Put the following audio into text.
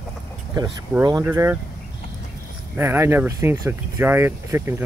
Got a squirrel under there. Man, I never seen such giant chickens.